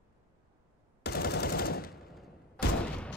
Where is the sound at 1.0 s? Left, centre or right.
Left.